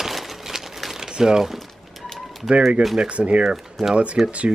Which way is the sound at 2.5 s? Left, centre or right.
Right.